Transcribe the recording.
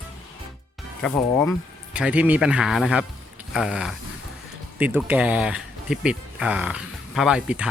ครับผมใครที่มีปัญหานะครับ ตีนตุ๊กแก ที่ปิด ผ้าใบปิด